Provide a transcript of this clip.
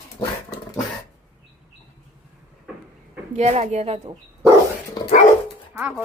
गेला गेला तो. हा.